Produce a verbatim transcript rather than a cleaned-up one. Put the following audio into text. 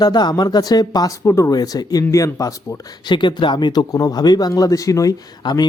দাদা, আমার কাছে পাসপোর্টও রয়েছে, ইন্ডিয়ান পাসপোর্ট, সেক্ষেত্রে আমি তো কোনোভাবেই বাংলাদেশি নই। আমি।